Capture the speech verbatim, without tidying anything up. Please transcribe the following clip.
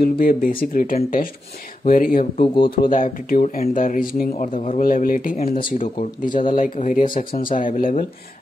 Will be a basic written test where you have to go through the aptitude and the reasoning or the verbal ability and the pseudocode. These are the like various sections are available.